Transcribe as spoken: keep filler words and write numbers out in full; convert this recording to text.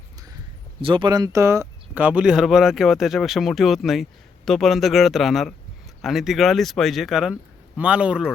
जोपर्यंत काबुली हरभरा किंवा त्याच्यापेक्षा मोठी होत नाही तोपर्यंत गळत राहणार आणि ती गळालीच पाहिजे, कारण माल ओव्हरलोड.